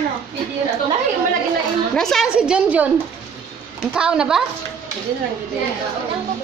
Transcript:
Lahi man lagi na imo. Nasaan si John John? Ang kao na ba?